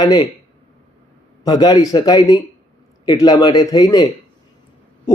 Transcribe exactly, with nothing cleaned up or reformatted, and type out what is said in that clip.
ભગાડી શકાય નહીં, એટલા માટે થઈને.